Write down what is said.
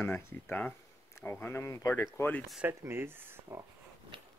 Aqui, tá? A Ohana é um Border Collie de 7 meses, ó.